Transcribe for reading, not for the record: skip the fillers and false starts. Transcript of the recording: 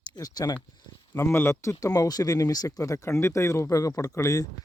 ಎಷ್ಟು ಚೆನ್ನಾಗಿ ನಮ್ಮಲ್ಲಿ ಅತ್ಯುತ್ತಮ ಔಷಧಿ ನಿಮಗೆ ಸಿಗ್ತದೆ. ಖಂಡಿತ ಇದ್ರ ಉಪಯೋಗ ಪಡ್ಕೊಳ್ಳಿ.